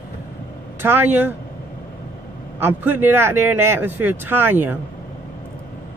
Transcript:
Tanya, I'm putting it out there in the atmosphere. Tanya,